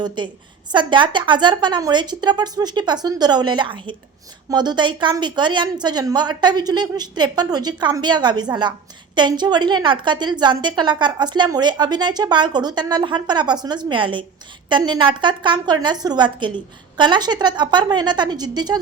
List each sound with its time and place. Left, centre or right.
0.2 s a woman's voice: centre